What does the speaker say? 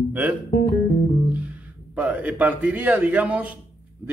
¿Ves? Partiría, digamos,